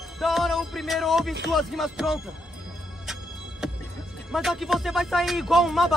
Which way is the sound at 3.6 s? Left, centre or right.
Centre.